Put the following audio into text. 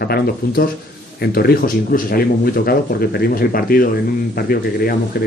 Escaparon 2 puntos. En Torrijos incluso salimos muy tocados porque perdimos el partido en un partido que creíamos que